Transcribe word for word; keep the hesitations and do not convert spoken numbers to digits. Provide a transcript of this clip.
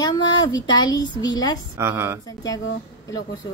Llama Vitalis Villas Aha. en Santiago, Ilocos Sur.